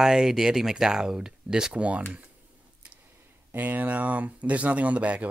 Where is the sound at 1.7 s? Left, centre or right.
Right.